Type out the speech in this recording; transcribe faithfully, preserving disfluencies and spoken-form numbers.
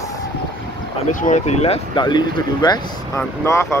And this one to the left that leads you to the west and north.